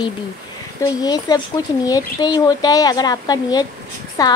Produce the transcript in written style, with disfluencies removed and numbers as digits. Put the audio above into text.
भी। तो ये सब कुछ नीयत पे ही होता है। अगर आपका नीयत साफ।